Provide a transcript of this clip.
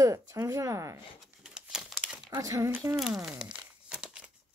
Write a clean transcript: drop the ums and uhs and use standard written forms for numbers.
잠시만. 아, 잠시만.